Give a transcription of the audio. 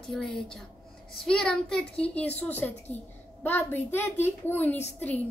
Ti leđa. Sviram tetki i susetki, babi, dedi, ujni, strini.